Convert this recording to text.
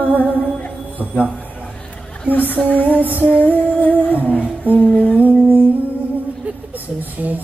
สุดยอด 一丝一丝，一缕缕，是。